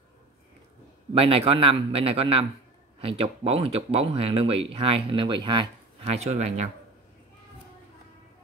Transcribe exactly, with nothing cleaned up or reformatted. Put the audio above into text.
Bên này có năm, bên này có năm, hàng chục bốn, hàng chục bốn, hàng đơn vị hai, hàng đơn vị hai, hai số bằng nhau.